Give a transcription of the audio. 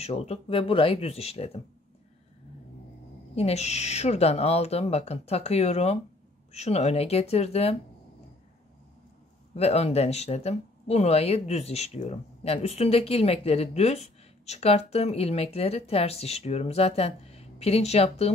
Olduk ve burayı düz işledim. Yine şuradan aldım, bakın takıyorum. Şunu öne getirdim ve önden işledim. Burayı düz işliyorum. Yani üstündeki ilmekleri düz, çıkarttığım ilmekleri ters işliyorum. Zaten pirinç yaptığım